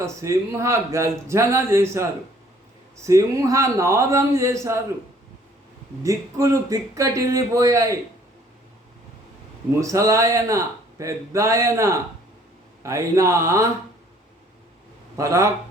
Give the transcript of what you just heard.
సింహ గర్జన చేశారు, సింహనాదం చేశారు. దిక్కులు పిక్కటిల్లిపోయాయి. ముసలాయన పెద్దాయన అయినా.